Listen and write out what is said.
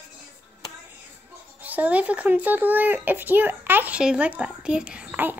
So leave a comment down below if you actually like that, because I